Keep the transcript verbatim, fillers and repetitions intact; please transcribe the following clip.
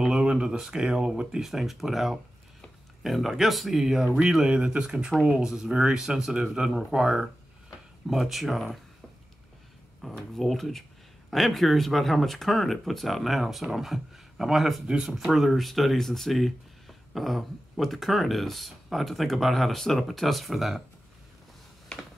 Low end of the scale of what these things put out. And I guess the uh, relay that this controls is very sensitive, doesn't require much uh, uh, voltage. I am curious about how much current it puts out now, so I'm, I might have to do some further studies and see uh, what the current is. I have to think about how to set up a test for that.